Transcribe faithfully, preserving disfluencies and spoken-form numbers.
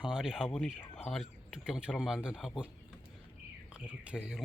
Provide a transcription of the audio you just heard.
항아리 화분이죠. 항아리 뚜껑처럼 만든 화분. 그렇게 이런.